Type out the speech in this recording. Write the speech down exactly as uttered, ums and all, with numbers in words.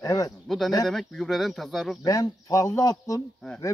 Evet. Bu da ne Ben- demek? Gübreden tasarruf. Ben fazla attım He. ve